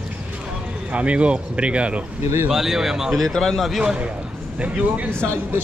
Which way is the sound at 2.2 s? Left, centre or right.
Right.